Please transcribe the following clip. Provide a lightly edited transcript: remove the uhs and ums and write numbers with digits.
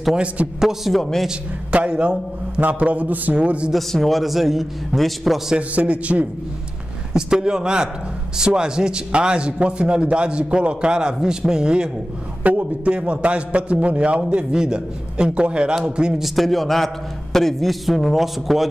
Questões que possivelmente cairão na prova dos senhores e das senhoras aí neste processo seletivo. Estelionato. Se o agente age com a finalidade de colocar a vítima em erro ou obter vantagem patrimonial indevida, incorrerá no crime de estelionato previsto no nosso Código.